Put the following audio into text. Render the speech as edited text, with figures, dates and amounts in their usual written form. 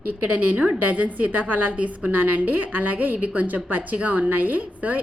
ఇక్కడ నేను డజన్ సీతాఫలాలు తీసుకున్నానండి. అలాగే ఇవి కొంచెం పచ్చిగా ఉన్నాయి. సో